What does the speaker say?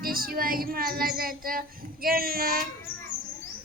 शिवाजी महाराजाचा जन्म.